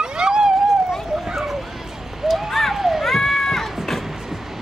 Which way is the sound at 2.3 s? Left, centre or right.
Centre.